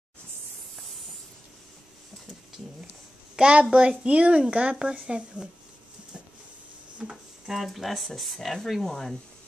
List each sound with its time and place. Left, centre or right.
3.3 s a woman's voice: centre
4.7 s speech: centre
7.1 s speech: centre